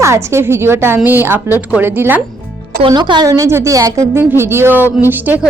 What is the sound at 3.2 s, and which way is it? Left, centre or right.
Speech, right.